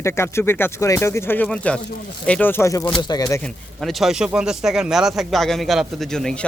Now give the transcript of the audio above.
এটা কারচুপির কাজ করে, এটাও কি 650? এটাও 650 টাকায়। দেখেন মানে 650 টাকার মেলা থাকবে আগামীকাল আপনাদের জন্য।